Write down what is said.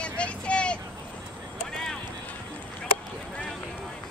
Base hit. One out.